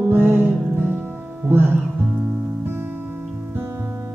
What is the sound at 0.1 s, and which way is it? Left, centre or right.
Music, right.